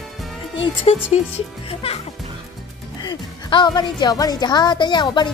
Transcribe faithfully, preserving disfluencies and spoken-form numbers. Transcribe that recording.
你自己去。好，我帮你捡，我帮你捡。好，等一下，我帮你。